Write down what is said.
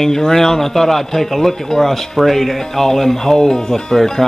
Around, I thought I'd take a look at where I sprayed at all them holes up there.